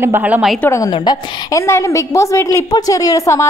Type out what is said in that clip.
ബഹളമായി തുടങ്ങുന്നുണ്ട്. എന്തായാലും big boss വീട്ടിൽ ഇപ്പോൾ ചെറിയൊരു